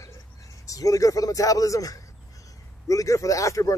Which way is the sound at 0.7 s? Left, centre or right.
Left.